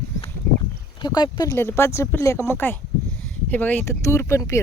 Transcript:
हे काय पेरले रे? बाजरी पेरले का मग काय? हे बघा, इथं तूर पण.